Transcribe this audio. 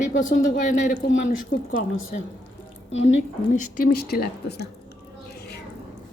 পছন্দ করে না এরকম মানুষ খুব কম আছে। অনেক মিষ্টি মিষ্টি লাগতেছে।